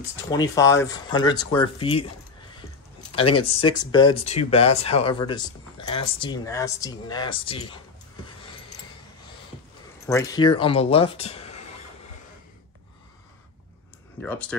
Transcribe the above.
It's 2,500 square feet. I think it's 6 beds, 2 baths. However, it is nasty, nasty, nasty. Right here on the left, your upstairs.